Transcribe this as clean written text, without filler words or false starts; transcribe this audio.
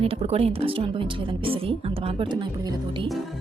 అనేటప్పుడు కూడా ఎంత కష్టం అనుభవించలేదు అనిపిస్తుంది. అంత బాధపడుతున్నా ఇప్పుడు వీళ్ళతోటి.